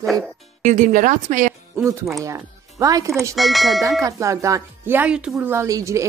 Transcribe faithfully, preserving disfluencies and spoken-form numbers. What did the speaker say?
Bildirimleri atmayı unutmayın. Ve arkadaşlar, yukarıdan kartlardan diğer YouTuber'larla ilgili.